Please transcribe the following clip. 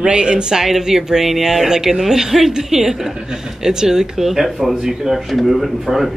Right inside of your brain, yeah, like in the middle. Yeah. It's really cool. Headphones, you can actually move it in front of you.